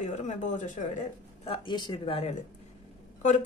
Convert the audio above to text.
Ve bolca şöyle yeşil biberleri de koyduk.